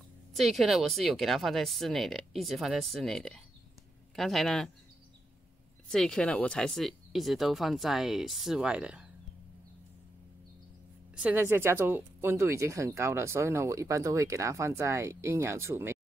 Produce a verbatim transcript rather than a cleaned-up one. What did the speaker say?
这一颗呢，我是有给它放在室内的，一直放在室内的。刚才呢，这一颗呢，我才是一直都放在室外的。现在在加州温度已经很高了，所以呢，我一般都会给它放在阴阳处。没。